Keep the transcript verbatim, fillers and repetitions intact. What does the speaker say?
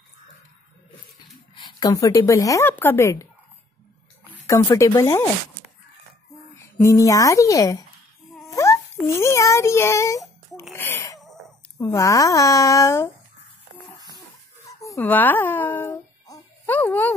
Comfortable है आपका bed? Comfortable है? नीनी आ रही है? हाँ, नीनी आ रही है। वाह वाह वाह।